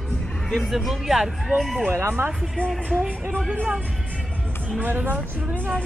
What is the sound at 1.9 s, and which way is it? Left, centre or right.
Speech, right.